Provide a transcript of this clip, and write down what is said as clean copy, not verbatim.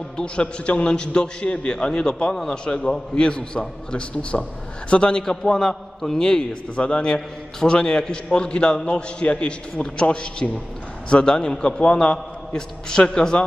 Duszę przyciągnąć do siebie, a nie do Pana naszego Jezusa Chrystusa. Zadanie kapłana to nie jest zadanie tworzenia jakiejś oryginalności, jakiejś twórczości. Zadaniem kapłana jest przekazanie.